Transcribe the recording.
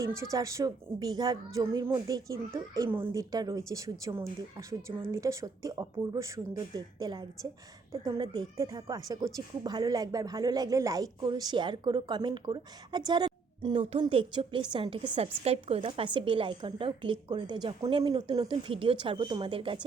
300-400 বিঘা জমির মধ্যেই কিন্তু এই মন্দিরটা রয়েছে, সূর্য মন্দির। আর সূর্য মন্দিরটা সত্যি অপূর্ব সুন্দর দেখতে লাগছে। তো তোমরা দেখতে থাকো, আশা করছি খুব ভালো লাগবে। আর ভালো লাগলে লাইক করো, শেয়ার করো, কমেন্ট করো। আর যারা নতুন দেখছো প্লিজ চ্যানেলটাকে সাবস্ক্রাইব করে দাও, পাশে বেল আইকনটাও ক্লিক করে দাও। যখনই আমি নতুন নতুন ভিডিও ছাড়বো তোমাদের কাছে।